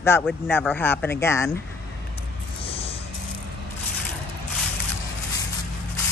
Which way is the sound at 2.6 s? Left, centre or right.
Centre.